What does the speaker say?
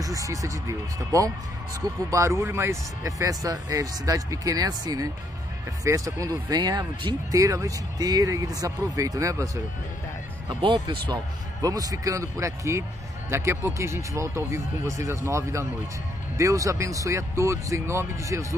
Justiça de Deus, tá bom? Desculpa o barulho, mas é festa, é cidade pequena é assim, né? É festa quando vem é o dia inteiro, a noite inteira, e eles aproveitam, né, pastor? Verdade. Tá bom, pessoal? Vamos ficando por aqui. Daqui a pouquinho a gente volta ao vivo com vocês às 9 da noite. Deus abençoe a todos, em nome de Jesus.